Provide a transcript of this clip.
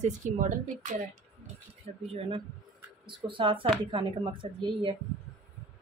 इसकी model picture है। फिर अभी जो है ना इसको साथ साथ दिखाने का मकसद यही है।